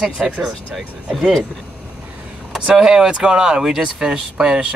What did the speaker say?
Say Texas? Texas. I did. So hey, what's going on? We just finished playing a show.